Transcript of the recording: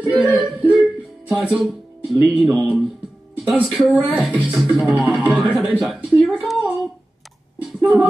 Title? Lean On. That's correct. Do you recall?